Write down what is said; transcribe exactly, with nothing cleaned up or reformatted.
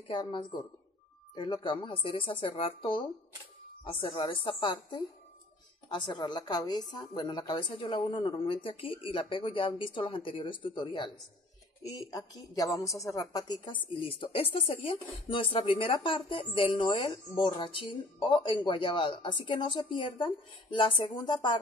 Quedar más gordo. Entonces lo que vamos a hacer es a cerrar todo, a cerrar esta parte, a cerrar la cabeza. Bueno, la cabeza yo la uno normalmente aquí y la pego, ya han visto los anteriores tutoriales. Y aquí ya vamos a cerrar paticas y listo. Esta sería nuestra primera parte del Noel borrachín o enguayabado. Así que no se pierdan la segunda parte.